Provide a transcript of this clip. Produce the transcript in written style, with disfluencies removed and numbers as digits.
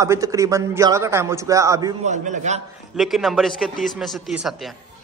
अभी तकरीबन 11 का टाइम हो चुका है, अभी भी मोबाइल में लगा, लेकिन नंबर इसके 30 में से 30 आते हैं।